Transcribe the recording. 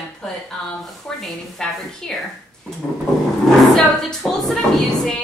Put a coordinating fabric here. So the tools that I'm using